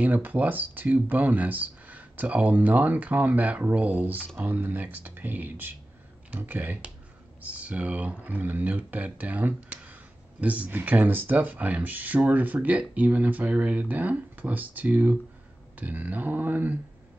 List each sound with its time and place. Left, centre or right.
0.0 s speech: right